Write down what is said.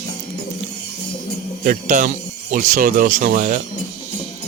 എട്ടാം ഉത്സവ ദിവസമായ.